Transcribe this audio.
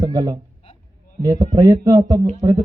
संघाला. आणि आता प्रयत्न.